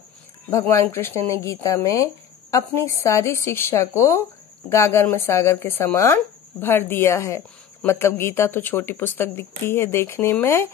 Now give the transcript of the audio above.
भगवान कृष्ण ने गीता में अपनी सारी शिक्षा को गागर में सागर के समान भर दिया है। मतलब गीता तो छोटी पुस्तक दिखती है देखने में।